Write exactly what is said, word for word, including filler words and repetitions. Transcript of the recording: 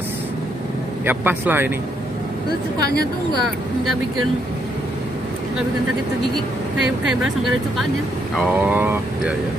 Ya pas lah ini. Terus cukanya tuh nggak nggak bikin nggak bikin sakit ke gigi, kayak kayak berasa nggak ada cukanya. Oh, iya iya.